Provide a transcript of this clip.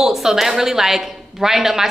So that really like brightened up my